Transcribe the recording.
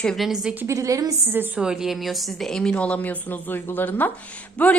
Çevrenizdeki birileri mi size söyleyemiyor? Siz de emin olamıyorsunuz duygularından. Böyle.